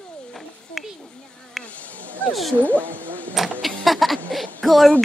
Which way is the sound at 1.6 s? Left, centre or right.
Left.